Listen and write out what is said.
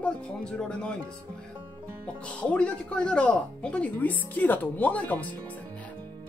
まで感じられないんですよね。まあ、香りだけ嗅いだら本当にウイスキーだと思わないかもしれませんね。